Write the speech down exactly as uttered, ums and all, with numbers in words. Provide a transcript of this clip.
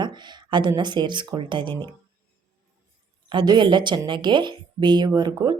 ಅದನ್ನು ಸೇರಿಸ್ಕೊಳ್ತಾ ಇದ್ದೀನಿ. ಅದು ಎಲ್ಲ ಚೆನ್ನಾಗಿ ಬೇಯೋವರೆಗೂ.